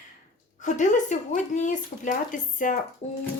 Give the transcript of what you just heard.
Ходила сьогодні скуплятися у